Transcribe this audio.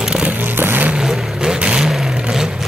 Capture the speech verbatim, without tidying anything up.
(no speech)